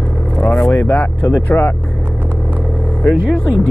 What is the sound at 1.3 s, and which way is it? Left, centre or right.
Speech, left.